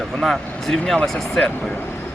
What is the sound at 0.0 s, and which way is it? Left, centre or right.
Speech, centre.